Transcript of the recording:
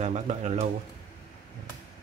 Bác đợi nó lâu.